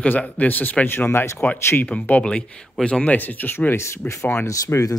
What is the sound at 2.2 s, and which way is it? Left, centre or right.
Speech, centre.